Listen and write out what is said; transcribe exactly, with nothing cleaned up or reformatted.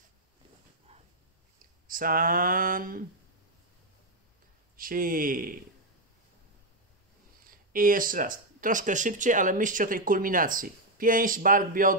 San. Si. I jeszcze raz. Troszkę szybciej, ale myślcie o tej kulminacji. Pięść, bark, biodro.